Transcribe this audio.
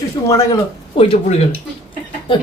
শ্বশুর মারা গেল, ওইটা পড়ে গেল।